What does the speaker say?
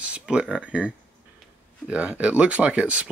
Split right here. Yeah, it looks like it's split.